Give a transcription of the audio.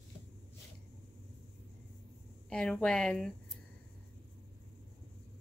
And when